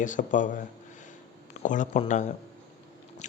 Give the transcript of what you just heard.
ஏசப்பாவை கொலை பண்ணாங்க.